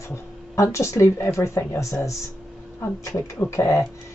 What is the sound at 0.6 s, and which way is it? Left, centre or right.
Speech, left.